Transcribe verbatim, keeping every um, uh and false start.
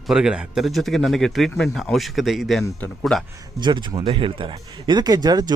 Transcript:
ಹೊರಗಡೆ ಹಾಕ್ತಾರೆ. ಜೊತೆಗೆ ನನಗೆ ಟ್ರೀಟ್ಮೆಂಟ್ನ ಅವಶ್ಯಕತೆ ಇದೆ ಅಂತಲೂ ಕೂಡ ಜಡ್ಜ್ ಮುಂದೆ ಹೇಳ್ತಾರೆ. ಇದಕ್ಕೆ ಜಡ್ಜ್.